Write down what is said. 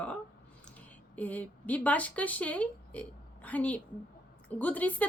Bir başka şey, hani Goodreads'te